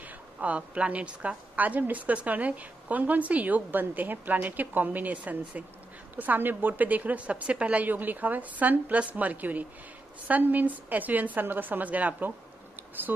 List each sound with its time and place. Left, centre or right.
0.0 s a woman's voice: right